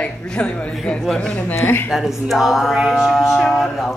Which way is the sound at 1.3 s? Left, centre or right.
Left.